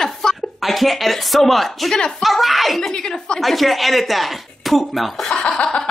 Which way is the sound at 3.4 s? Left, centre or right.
Centre.